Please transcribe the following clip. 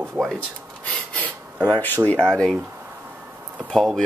Of white. I'm actually adding a Paul.